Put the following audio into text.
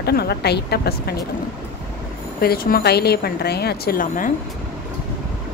நல்லா டைட்டாக ப்ரெஸ் பண்ணிடுங்க. இப்போ இது சும்மா கையிலேயே பண்ணுறேன், அச்சு இல்லாமல்.